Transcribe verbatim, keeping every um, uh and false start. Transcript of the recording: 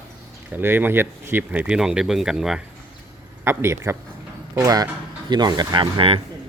ก็เลยมาเฮ็ดคลิปให้พี่น้องได้เบิ่งกันว่า อัปเดตครับ เพราะว่าพี่น้องก็ถามหา